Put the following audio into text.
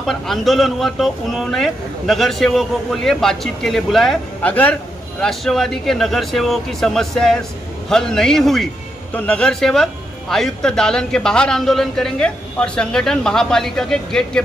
पर आंदोलन हुआ तो उन्होंने नगर सेवकों को लिए बातचीत के लिए बुलाया। अगर राष्ट्रवादी के नगर सेवकों की समस्या हल नहीं हुई तो नगर सेवक आयुक्त दालन के बाहर आंदोलन करेंगे और संगठन महापालिका के गेट के।